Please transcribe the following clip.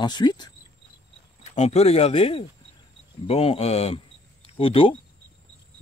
Ensuite, on peut regarder, bon, au dos.